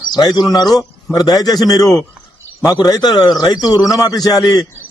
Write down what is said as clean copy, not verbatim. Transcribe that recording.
రైతులు ఉన్నారు. మరి దయచేసి మీరు మాకు రైతు రుణమాఫీ చేయాలి.